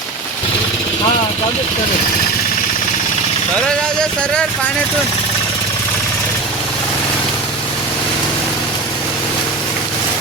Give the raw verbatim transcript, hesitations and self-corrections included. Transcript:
हा, चालू सरळ. सरळ जाऊ दे, सरळ पाण्यातून.